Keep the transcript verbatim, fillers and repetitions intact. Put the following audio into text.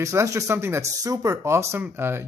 So that's just something that's super awesome. Uh,